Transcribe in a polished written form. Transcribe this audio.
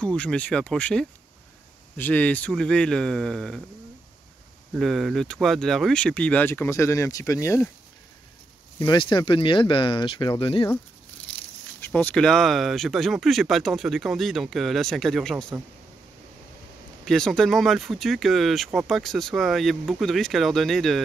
Coup, je me suis approché, j'ai soulevé le toit de la ruche et puis bah, j'ai commencé à donner un petit peu de miel. Il me restait un peu de miel, ben, je vais leur donner. Hein. Je pense que là, en plus j'ai pas le temps de faire du candy, donc là c'est un cas d'urgence. Hein. Puis elles sont tellement mal foutues que je crois pas que ce soit, il y ait beaucoup de risques à leur donner.